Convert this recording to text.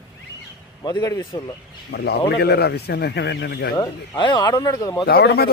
మధుగడి విషయంలో. మరి లోపలికి వెళ్ళారు ఆ విషయం నేను ఆడున్నాడు కదా మధు. రావడమే.